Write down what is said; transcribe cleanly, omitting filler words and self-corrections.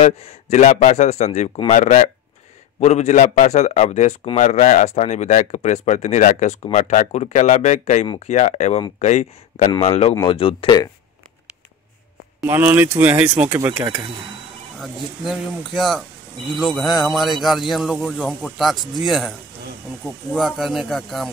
जिला पार्षद संजीव कुमार राय, पूर्व जिला पार्षद अवधेश कुमार राय, स्थानीय विधायक के प्रेस प्रतिनिधि राकेश कुमार ठाकुर के अलावा कई मुखिया एवं कई गणमान्य लोग मौजूद थे। मनोनीत हुए हैं, इस मौके पर क्या कहना है? जितने भी मुखिया जी लोग हैं, हमारे गार्जियन लोग जो हमको टास्क दिए हैं, उनको पूरा करने का काम।